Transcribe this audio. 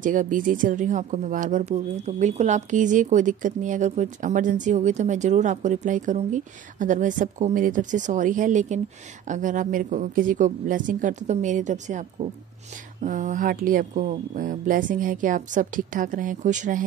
जगह बिजी चल रही हूँ, आपको मैं बार बार बोल रही हूँ, तो बिल्कुल आप कीजिए, कोई दिक्कत नहीं है। अगर कुछ इमरजेंसी होगी तो मैं ज़रूर आपको रिप्लाई करूँगी, अदरवाइज़ सबको मेरी तरफ से सॉरी है। लेकिन अगर आप मेरे को किसी को ब्लेसिंग करते तो मेरी तरफ से आपको हार्टली आपको ब्लेसिंग है कि आप सब ठीक ठाक रहें, खुश रहें।